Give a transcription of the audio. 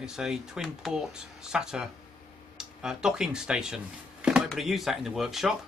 It's a twin port SATA docking station. I'm able to use that in the workshop.